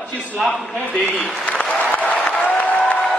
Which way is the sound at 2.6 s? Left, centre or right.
Left.